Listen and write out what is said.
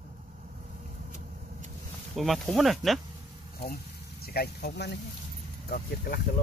អូយមកធំណាស់ណា ធំចកៃធំណាស់នេះក៏ជាតិកន្លះគីឡូ។